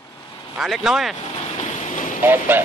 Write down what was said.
เล็กน้อย